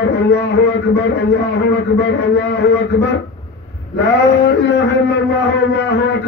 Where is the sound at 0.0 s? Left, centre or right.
Left.